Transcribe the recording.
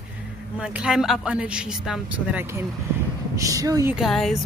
I'm gonna climb up on a tree stump so that I can show you guys.